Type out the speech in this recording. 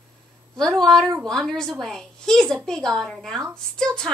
Little Otter wanders away. He's a big otter now. Still time.